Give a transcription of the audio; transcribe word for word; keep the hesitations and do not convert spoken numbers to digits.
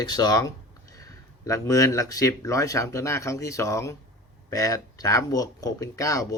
เลขสอง หลักหมื่นหลักสิบร้อยสามตัวหน้าครั้งที่สองแปดสามบวกหกเป็นเก้าบวก